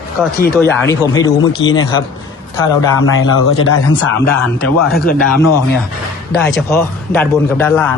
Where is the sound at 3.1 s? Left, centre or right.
Left.